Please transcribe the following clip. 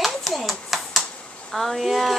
Presents. Oh yeah.